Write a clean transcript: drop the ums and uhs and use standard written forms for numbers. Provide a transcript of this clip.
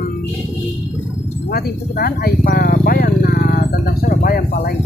Ang ating pupuntahan ay bayan na Tandang Sora, Bayan Palengke.